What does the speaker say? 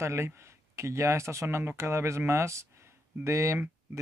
Ley que ya está sonando cada vez más de.